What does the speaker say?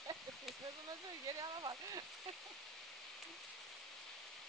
Det finns som en suger i alla fall.